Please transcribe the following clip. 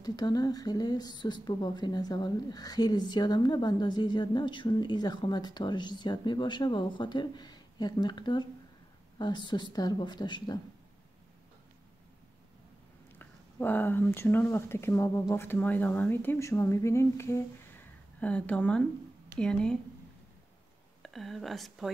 تانه خیلی سست ببافین از اول، خیلی زیاد هم نه، به اندازه زیاد نه، چون این ضخامت تارش زیاد می باشه و او خاطر یک مقدار سست‌تر بافته شده. و همچنان وقتی که ما با بافت ما ادامه می‌دیم، شما می‌بینین که دامن یعنی از پای.